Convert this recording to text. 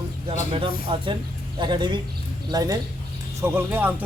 যারা ম্যাডাম আছেন একাডেমিক লাইনে, সকলকে।